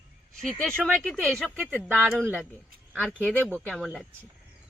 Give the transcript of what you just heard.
শীতের সময় কিন্তু এসব খেতে দারুণ লাগে। আর খেয়ে দেখবো কেমন লাগছে।